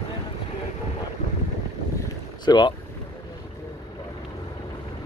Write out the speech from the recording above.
See what?